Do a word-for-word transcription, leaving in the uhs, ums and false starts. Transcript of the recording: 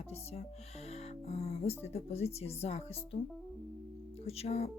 Ви стоїте в позиції захисту, хоча.